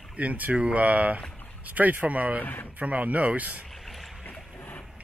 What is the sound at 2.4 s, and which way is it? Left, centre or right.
Speech, left.